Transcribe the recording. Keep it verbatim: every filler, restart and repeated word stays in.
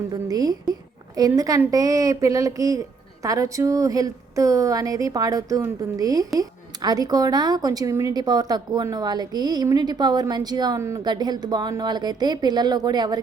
ఉంటుంది. ఎందుకంటే పిల్లలకి తరచూ హెల్త్ అనేది పాడవుతూ ఉంటుంది. అది కూడా కొంచెం ఇమ్యూనిటీ పవర్ తక్కువ ఉన్న వాళ్ళకి. ఇమ్యూనిటీ పవర్ మంచిగా ఉన్న, గట్ హెల్త్ బాగున్న వాళ్ళకైతే పిల్లల్లో కూడా ఎవరికి.